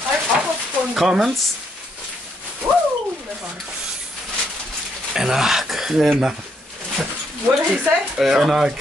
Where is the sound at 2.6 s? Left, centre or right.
Right.